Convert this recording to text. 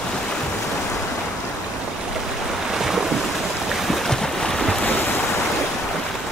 (no speech)